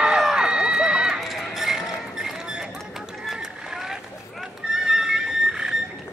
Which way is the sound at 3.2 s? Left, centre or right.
Centre.